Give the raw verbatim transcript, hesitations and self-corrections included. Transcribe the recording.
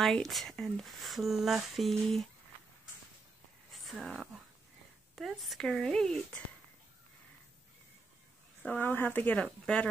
Light and fluffy. So that's great. So I'll have to get a better